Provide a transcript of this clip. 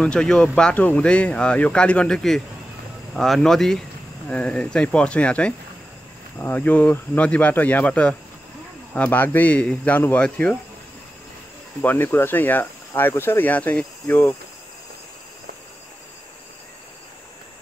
हुन्छ। यो बाटो हुँदै यो कालीगण्डकी नदी चाहिँ पर्छ। यहाँ चाहिँ यो नदीबाट यहाँबाट भाग्दै जानुभएको थियो भन्ने कुरा चाहिँ यहाँ आएको छ। र यहाँ चाहिँ यो।